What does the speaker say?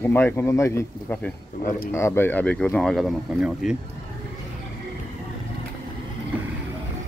Mas quando nós vimos do café. Abre aqui, eu vou dar uma olhada no caminhão aqui.